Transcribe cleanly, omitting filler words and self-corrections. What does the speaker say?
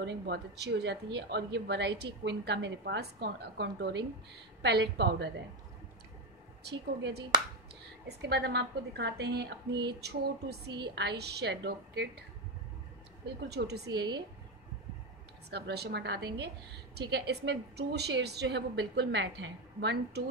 बहुत अच्छी हो जाती है। और ये वैरायटी क्वीन का मेरे पास contouring palette powder है। ठीक हो गया जी। इसके बाद हम आपको दिखाते हैं अपनी ये छोटू सी eye shadow kit, बिल्कुल छोटू सी है ये। इसका ब्रश हम हटा देंगे, ठीक है। इसमें 2 शेड्स जो है वो बिल्कुल मैट हैं, 1 2।